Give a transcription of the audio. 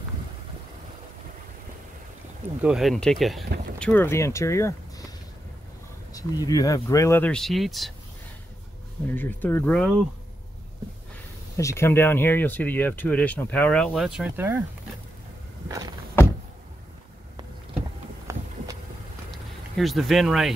We'll go ahead and take a tour of the interior. So you do have gray leather seats. There's your third row. As you come down here, you'll see that you have two additional power outlets right there. Here's the VIN right